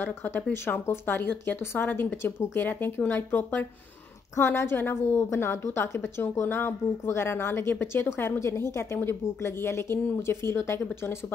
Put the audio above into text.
रखा होता है, फिर शाम को इफ्तारी होती है, तो सारा दिन बच्चे भूखे रहते हैं। क्यों ना आज प्रॉपर खाना जो है ना वो बना दूँ ताकि बच्चों को ना भूख वगैरह ना लगे। बच्चे तो खैर मुझे नहीं कहते मुझे भूख लगी है, लेकिन मुझे फ़ील होता है कि बच्चों ने सुबह।